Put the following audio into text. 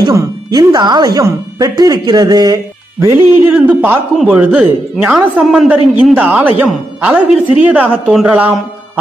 இந்த ஆலயம் பெற்றிருக்கிறது. வெளியிலிருந்து பார்க்கும் பொழுது ஞானசம்பந்தரின் இந்த ஆலயம் அளவில் சிறியதாக தோன்றலாம்.